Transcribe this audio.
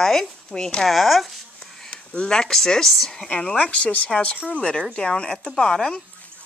We have Lexus, and Lexus has her litter down at the bottom.